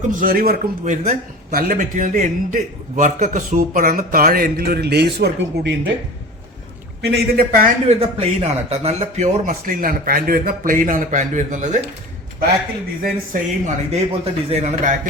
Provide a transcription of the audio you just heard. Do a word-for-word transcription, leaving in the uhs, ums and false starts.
സെറി വർക്കും വരുന്ന നല്ല മെറ്റീരിയലിന്റെ എൻഡ് വർക്കൊക്കെ സൂപ്പറാണ്. താഴെ എൻഡിൽ ഒരു ലേസ് വർക്കും കൂടിയുണ്ട്. പിന്നെ ഇതിന്റെ പാന്റ് വരുന്ന പ്ലെയിൻ ആണ് കേട്ടോ. നല്ല പ്യൂർ മസ്ലിനാണ് പാന്റ് വരുന്ന, പ്ലെയിൻ ആണ് പാന്റ് വരുന്നുള്ളത്. ബാക്കിൽ ഡിസൈൻ സെയിം ആണ്, ഇതേപോലത്തെ ഡിസൈൻ ആണ് ബാക്കിൽ.